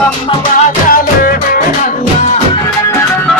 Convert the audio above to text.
అమ్మ పాదాలు.